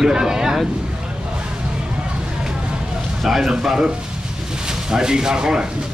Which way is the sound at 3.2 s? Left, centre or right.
Centre.